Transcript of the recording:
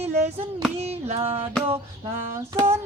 Lê sơn mi la do la son.